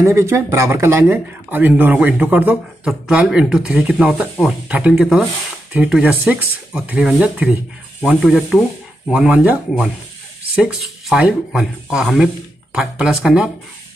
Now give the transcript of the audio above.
बीच में बराबर का लाएंगे। अब इन दोनों को इंटू कर दो तो 12 इंटू 3 कितना होता है और 13 कितना होता है, 3 2 जा 6 और 3 1 जा 3, 1 2 जा 2, 1 1 जा 1, 6 5 1। और हमें प्लस करना।